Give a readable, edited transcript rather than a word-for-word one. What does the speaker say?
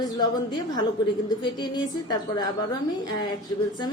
লবণ দিয়ে ভালো করে কিন্তু ফেটিয়ে নিয়েছি। তারপরে আবারও আমি 1 টেবিল চামচ।